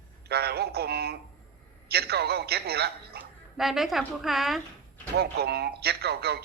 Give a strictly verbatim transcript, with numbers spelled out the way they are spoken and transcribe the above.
ก็วงกลมเจ็ดเก้าเก้าเจ็ดนี่ละ ได้เลยค่ะผู้คะ วงกลมเจ็ดเก้าเก้า